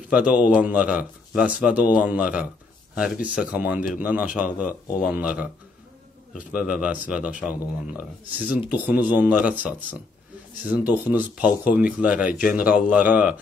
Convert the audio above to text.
Rütbədə olanlara, vəzifədə olanlara, hərbi hissə komandirindən aşağıda olanlara, rütbə və vəzifədə aşağıda olanlara. Sizin duxunuz onlara çatsın. Sizin duxunuz polkovniklərə, generallara,